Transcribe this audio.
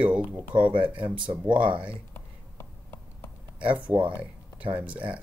We'll call that M sub y, Fy times